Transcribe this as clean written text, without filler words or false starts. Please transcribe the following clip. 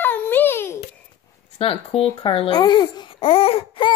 Me. It's not cool, Carlos.